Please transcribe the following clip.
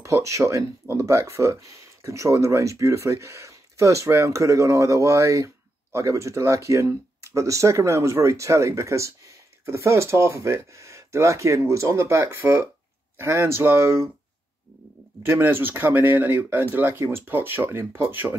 Pot shotting on the back foot, controlling the range beautifully. First round could have gone either way. I gave it to Dalakian. But the second round was very telling because for the first half of it, Dalakian was on the back foot, hands low. Jimenez was coming in and Dalakian was pot shotting him.